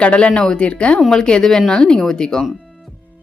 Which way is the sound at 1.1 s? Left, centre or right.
Left.